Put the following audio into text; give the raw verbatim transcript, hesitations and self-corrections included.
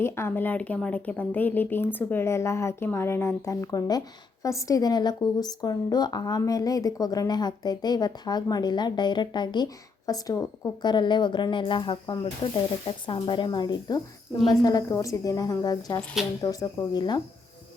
ಆಮೇಲೆ ಅಡುಗೆ ಮಾಡೋಕ್ಕೆ ಬಂದೆ. ಇಲ್ಲಿ ಬೀನ್ಸು ಬೇಳೆ ಎಲ್ಲ ಹಾಕಿ ಮಾಡೋಣ ಅಂತ ಅಂದ್ಕೊಂಡೆ. ಫಸ್ಟ್ ಇದನ್ನೆಲ್ಲ ಕೂಗಿಸ್ಕೊಂಡು ಆಮೇಲೆ ಇದಕ್ಕೆ ಒಗ್ಗರಣೆ ಹಾಕ್ತಾಯಿದ್ದೆ. ಇವತ್ತು ಹಾಗೆ ಮಾಡಿಲ್ಲ, ಡೈರೆಕ್ಟಾಗಿ ಫಸ್ಟು ಕುಕ್ಕರಲ್ಲೇ ಒಗ್ಗರಣೆ ಎಲ್ಲ ಹಾಕ್ಕೊಂಬಿಟ್ಟು ಡೈರೆಕ್ಟಾಗಿ ಸಾಂಬಾರೇ ಮಾಡಿದ್ದು. ತುಂಬ ಸಲ ತೋರಿಸಿದ್ದೀನಿ, ಹಾಗಾಗಿ ಜಾಸ್ತಿ ಏನು ತೋರ್ಸೋಕೆ ಹೋಗಿಲ್ಲ.